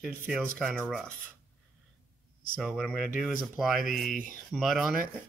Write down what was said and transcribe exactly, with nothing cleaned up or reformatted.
It feels kind of rough. So what I'm gonna do is apply the mud on it.